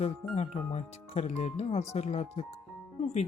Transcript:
Ve en romantik karelerini hazırladık. Bu